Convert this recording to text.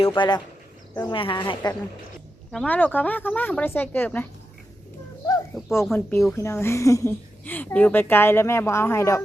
ปิวไปแล้ว ต้องแม่หาให้แป๊บนึง เข้ามาลูก เข้ามา เข้ามา บ่ได้ใส่เกิบนะ ลูกโป่งเพิ่นปิวพี่น้อง ปิวไปไกลแล้ว แม่บ่เอาให้ดอก